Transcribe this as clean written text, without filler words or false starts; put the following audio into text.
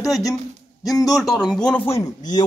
Te ji̱n dhol tɔt mi buɔ̱n puɔ̱nydu bi yɛ.